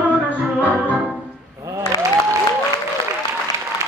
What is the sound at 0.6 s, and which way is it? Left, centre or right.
Music, right.